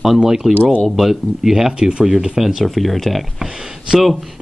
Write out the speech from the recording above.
Unlikely role, but you have to for your defense or for your attack. So.